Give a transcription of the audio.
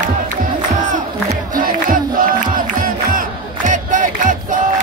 観戦セット、控え所までお越しください。